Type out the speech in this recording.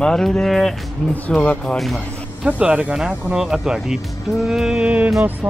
まるで印象が変わります。ちょっとあれかな、このあとはリップの